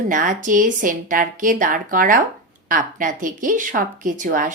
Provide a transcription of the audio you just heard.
না চেয়ে সেন্টারকে দাঁড় করাও, আপনা থেকেই সব কিছু।